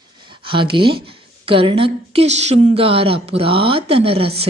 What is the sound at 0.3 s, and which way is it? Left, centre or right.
A woman's voice, right.